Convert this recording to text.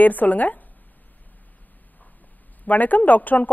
பேர் சொல்லுங்க. வணக்கம் டாக்டர்.